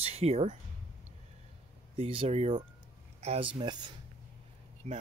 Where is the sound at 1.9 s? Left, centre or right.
Right.